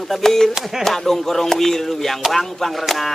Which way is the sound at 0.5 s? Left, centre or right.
Centre.